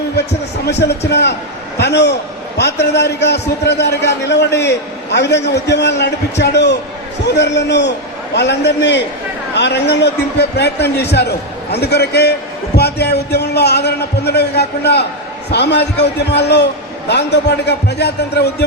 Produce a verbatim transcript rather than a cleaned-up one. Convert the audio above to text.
వచ్చిన సమస్యలు వచ్చినా తను పాత్రధారిగా, సూత్రధారిగా నిలబడి ఆ విధంగా ఉద్యమాలు నడిపించాడు. సోదరులను వాళ్ళందరినీ ఆ రంగంలో దింపే ప్రయత్నం చేశారు. అందుకొరకే ఉపాధ్యాయ ఉద్యమంలో ఆదరణ పొందడమే కాకుండా సామాజిక ఉద్యమాల్లో, దాంతోపాటుగా ప్రజాతంత్ర ఉద్యమం.